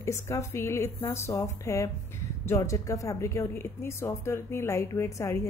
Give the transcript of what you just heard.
इसका फील इतना सॉफ्ट है, जॉर्जेट का फैब्रिक है और ये इतनी सॉफ्ट और इतनी लाइट वेट साड़ी है।